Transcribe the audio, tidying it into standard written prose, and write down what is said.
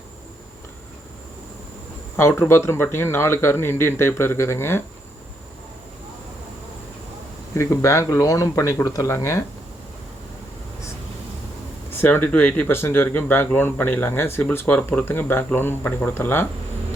அவுட்ரு bathroom பார்த்தீங்கன்னா 4 காருன்னு Indian டைப்பில் இருக்குதுங்க. இதுக்கு பேங்க் லோனும் பண்ணி கொடுத்துர்லாங்க. 70 to 80% வரைக்கும் பேங்க் லோன் பண்ணிடலாங்க. சிபில் ஸ்கோரை பொறுத்துங்க பேங்க் லோனும் பண்ணி கொடுத்துடலாம்.